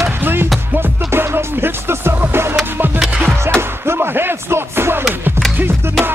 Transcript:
Once the venom hits the cerebellum, my lips get chapped, then my hands start swelling. Keep the